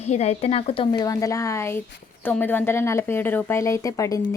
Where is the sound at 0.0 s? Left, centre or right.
Left.